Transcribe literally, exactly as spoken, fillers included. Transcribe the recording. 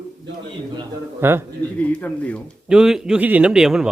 ฮะ อยู่ที่ดีตำเดียว อยู่อยู่ขี้ดินน้ำเดียวพุ่นบ่